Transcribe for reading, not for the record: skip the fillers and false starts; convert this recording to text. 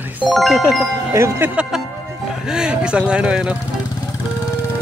Isang ano, ano.